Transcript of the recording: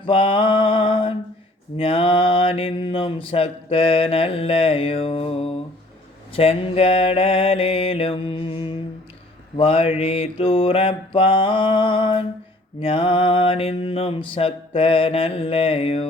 ഞാനിന്നും ശക്തനല്ലയോ? ചെങ്കടലിലും വഴി തുറപ്പാൻ ഞാനിന്നും ശക്തനല്ലയോ?